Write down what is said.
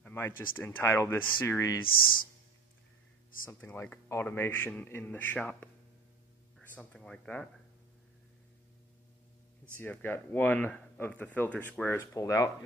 I might just entitle this series something like Automation in the Shop or something like that. You can see I've got one of the filter squares pulled out.